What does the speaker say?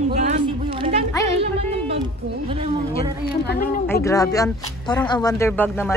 Ang dami pa laman ng bag ko. Ay, grabe. Parang ang wonder bag naman.